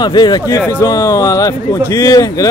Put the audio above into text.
Uma vez aqui, fiz uma live com o Di,